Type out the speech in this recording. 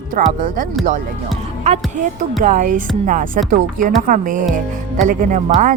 Travel ng lola nyo. At heto guys, nasa Tokyo na kami. Talaga naman,